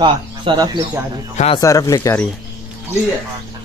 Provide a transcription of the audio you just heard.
हाँ, सरफ लेके आ रही है। हाँ, सरफ लेके आ रही है। लीजिए।